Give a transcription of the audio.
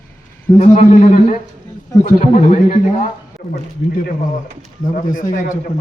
తెలుసా తెలియదండి? కొంచెం చెప్పండి భయ్ గట్టిగా వింటే పర్వాలేదు, లేకపోతే ఎస్ఐ గారు చెప్పండి.